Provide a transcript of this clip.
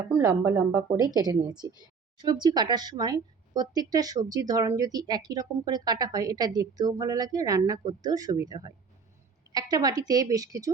এরকম লম্বা লম্বা করে কেটে নিয়েছি। সবজি কাটার সময় প্রত্যেকটা সবজির ধরন যদি একই রকম করে কাটা হয়, এটা দেখতেও ভালো লাগে, রান্না করতেও সুবিধা হয়। একটা বাটিতে বেশ কিছু।